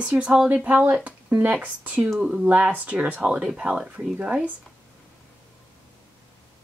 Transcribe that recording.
This year's holiday palette next to last year's holiday palette for you guys.